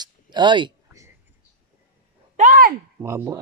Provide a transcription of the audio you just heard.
Ay! Dan!